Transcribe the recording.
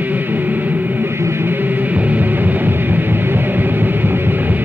(no speech)